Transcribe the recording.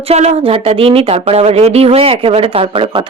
চলো ঝাড়টা দিয়ে নিই, তারপরে আবার রেডি হয়ে একেবারে তারপরে কথা।